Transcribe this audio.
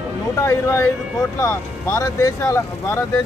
125 కోట్ల భారతదేశ.